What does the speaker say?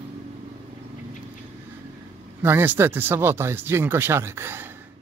No niestety, sobota jest dzień kosiarek.